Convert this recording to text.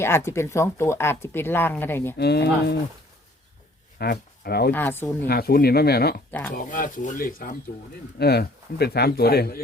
อาจจะเป็นสองตัวอาจจะเป็นล่างก็ได้เนี่ย เออหาเรา 50นี่ 50นี่เนาะแม่เนาะ จ้า 250เลขสามตัวนี่ เออ มันเป็นสามตัวเด้